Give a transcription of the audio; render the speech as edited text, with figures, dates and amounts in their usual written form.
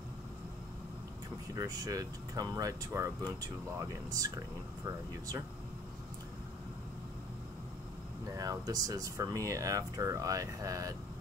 Computer should come right to our Ubuntu login screen for our user. Now this is for me after I had